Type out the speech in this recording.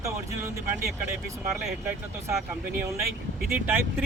Original ఉంది బండి, ఎక్కడ ఏ పీస్ మారలే. హెడ్ లైట్లతో సహా కంపెనీ ఉన్నాయి. ఇది టైప్ 3.